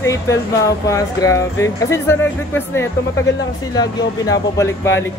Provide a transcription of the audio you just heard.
812 mga pangs, grabe. Kasi sa nag-request na ito, matagal na kasi lagi ako binababalik-balik.